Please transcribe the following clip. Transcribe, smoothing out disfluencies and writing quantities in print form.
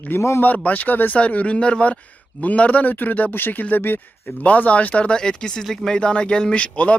Limon var, başka vesaire ürünler var. Bunlardan ötürü de bu şekilde bir bazı ağaçlarda etkisizlik meydana gelmiş olabilir.